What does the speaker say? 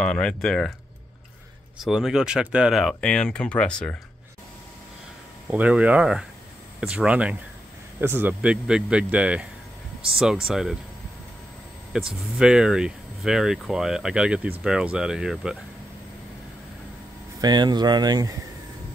On right there. So let me go check that out. And compressor. Well, there we are. It's running. This is a big, big, big day. I'm so excited. It's very, very quiet. I gotta get these barrels out of here, but fans running.